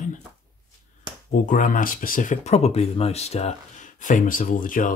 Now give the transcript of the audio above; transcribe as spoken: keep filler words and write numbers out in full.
All Grandma specific, probably the most uh, famous of all the jars.